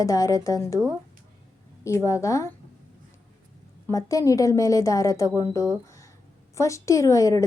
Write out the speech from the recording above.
ದಾರ ತಂದು ಇವಾಗ ಮತ್ತೆ ನೀಡಲ್ ಮೇಲೆ ದಾರ ತಗೊಂಡು ಫಸ್ಟ್ ಇರುವ ಎರಡು.